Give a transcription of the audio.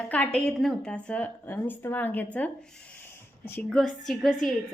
काटे येत नव्हतं, असं नुसतं वांग्याचं अशी गसची गस यायचं.